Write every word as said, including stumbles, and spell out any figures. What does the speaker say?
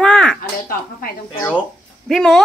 ว่า เอาเดี๋ยวตอบเข้าไปตรง ไม่รู้ พี่หมู